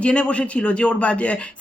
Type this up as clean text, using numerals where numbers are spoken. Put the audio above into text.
জেনে বসেছিল যে ওর বাজে।